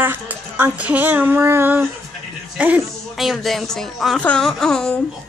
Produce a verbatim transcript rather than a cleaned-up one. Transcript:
Back on camera, and I am dancing on phone.